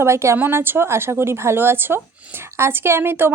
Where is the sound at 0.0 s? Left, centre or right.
Right.